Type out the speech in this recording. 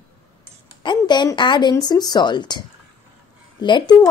And then add in some salt. Let the